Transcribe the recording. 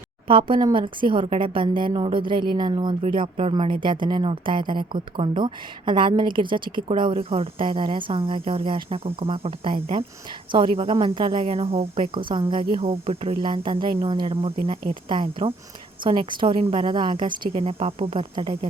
ಪಾಪುನ ಮಲಗಿಸಿ ಹೊರಗಡೆ ಬಂದೆ. ನೋಡಿದ್ರೆ ಇಲ್ಲಿ ನಾನು ಒಂದು ವಿಡಿಯೋ ಅಪ್ಲೋಡ್ ಮಾಡಿದ್ದೆ, ಅದನ್ನೇ ನೋಡ್ತಾ ಇದ್ದಾರೆ ಕೂತ್ಕೊಂಡು. ಅದಾದಮೇಲೆ ಗಿರ್ಜಾ ಚಿಕ್ಕಿ ಕೂಡ ಅವ್ರಿಗೆ ಹೊರಡ್ತಾ ಇದ್ದಾರೆ. ಸೊ ಹಂಗಾಗಿ ಅವ್ರಿಗೆ ಅರ್ಶಿನ ಕುಂಕುಮ ಕೊಡ್ತಾ ಇದ್ದೆ. ಸೊ ಅವ್ರು ಇವಾಗ ಮಂತ್ರಾಲಯನೋ ಹೋಗಬೇಕು. ಸೊ ಹಂಗಾಗಿ ಹೋಗ್ಬಿಟ್ರು, ಇಲ್ಲ ಅಂತಂದರೆ ಇನ್ನೂ ಒಂದು 2-3 ದಿನ ಇರ್ತಾಯಿದ್ರು. ಸೊ ನೆಕ್ಸ್ಟ್ ಅವ್ರಿನ್ ಬರೋದು ಆಗಸ್ಟಿಗೆ, ಪಾಪು ಬರ್ತಡೇಗೆ.